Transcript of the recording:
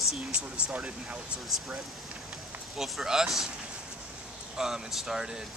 Scene sort of started and how it sort of spread? Well, for us, it started.